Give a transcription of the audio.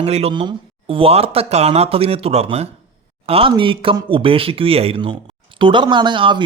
ങ്ങളിലൊന്നും വാർത്ത കാണാത്തതിനെ തുടർന്ന് ആ നീക്കം ഉപേക്ഷിക്കുകയായിരുന്നു. തുടർന്നാണ് ആ.